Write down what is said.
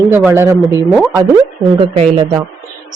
வளர முடியுமோ அது உங்க கையில தான்.